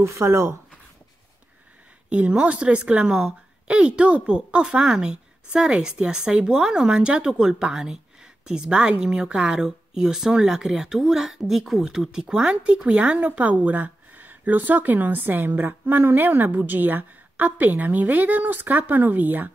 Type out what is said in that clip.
Gruffalò. Il mostro esclamò: «Ehi topo, ho fame, saresti assai buono mangiato col pane. Ti sbagli, mio caro, io son la creatura di cui tutti quanti qui hanno paura. Lo so che non sembra, ma non è una bugia. Appena mi vedono scappano via.